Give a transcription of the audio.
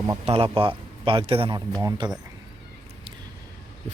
మొత్తం అలా పాకుతుంది అనమాట, బాగుంటుంది.